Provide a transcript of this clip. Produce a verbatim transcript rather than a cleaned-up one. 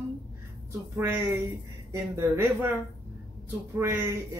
To pray in the river, to pray.